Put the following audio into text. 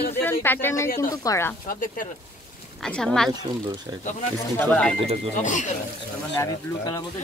Different প্যাটার্নের কিন্তু করা। আচ্ছা, মাল সুন্দর শাড়িটা। স্ক্রিনশট যেটা জন্য। Navy blue colour মধ্যে।